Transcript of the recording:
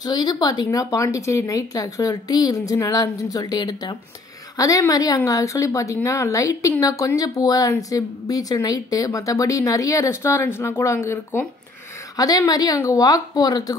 So இது பார்த்தீங்கன்னா பாண்டிச்சேரி நைட்டில் ஆக்சுவலி ஒரு ட்ரீ இருந்துச்சு, நல்லா இருந்துச்சுன்னு சொல்லிட்டு எடுத்தேன். அதே மாதிரி அங்கே ஆக்சுவலி பார்த்தீங்கன்னா லைட்டிங்னா கொஞ்சம் பூவாக இருந்துச்சு பீச்சில் நைட்டு. மற்றபடி நிறைய ரெஸ்டாரண்ட்ஸ்லாம் கூட அங்கே இருக்கும். அதே மாதிரி அங்கே வாக் போகிறதுக்கு.